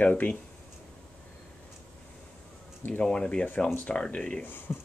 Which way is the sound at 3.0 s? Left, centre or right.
Centre.